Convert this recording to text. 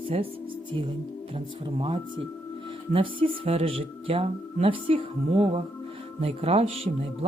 Процес зцілень, трансформацій на всі сфери життя, на всіх мовах, найкращим, найблагшим.